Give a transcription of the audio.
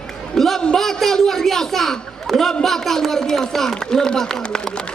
Lembata luar biasa, Lembata luar biasa, Lembata luar biasa.